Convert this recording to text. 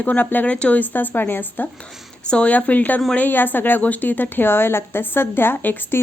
करून आपल्याकडे 24 तास पाणी असतं. सो या फिल्टरमुळे या सगळ्या गोष्टी इथं ठेवाव्या लागतात. सध्या एक स्टील.